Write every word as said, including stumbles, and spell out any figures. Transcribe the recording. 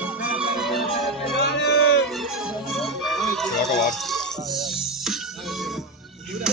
Se va a acabar.